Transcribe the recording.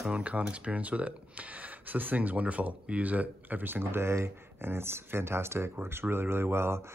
Pro and con experience with it. So this thing's wonderful. We use it every single day and it's fantastic. Works really, really well.